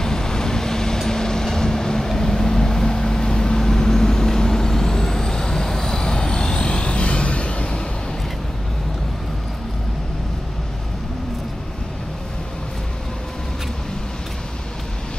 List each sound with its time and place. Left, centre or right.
0.0 s vehicle: left